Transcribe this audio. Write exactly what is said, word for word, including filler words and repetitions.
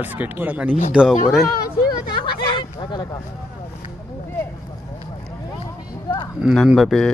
سکیټ کیږي. دا وګورئ، نن به پې.